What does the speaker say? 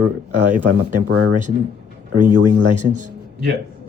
If I'm a temporary resident, renewing license? Yeah.